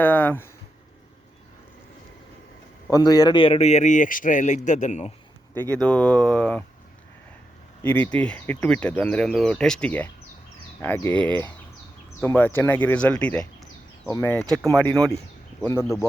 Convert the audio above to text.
ಒಂದು ಎರಡು ಎರಡು ಎರಿ ಎಕ್ಸ್ಟ್ರಾ ಎಲ್ಲ ಇದ್ದದ್ದನ್ನು ತೆಗೆದು ಈ ರೀತಿ ಇಟ್ಟುಬಿಟ್ಟದ್ದು, ಅಂದರೆ ಒಂದು ಟೆಸ್ಟಿಗೆ. ಹಾಗೆ ತುಂಬ ಚೆನ್ನಾಗಿ ರಿಸಲ್ಟ್ ಇದೆ. ಒಮ್ಮೆ ಚೆಕ್ ಮಾಡಿ ನೋಡಿ ಒಂದೊಂದು.